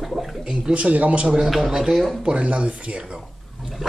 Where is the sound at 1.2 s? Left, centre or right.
Centre.